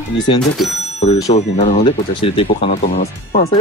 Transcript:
2000円弱取れる商品になるので、こちら仕入れていこうかなと思います。まあ、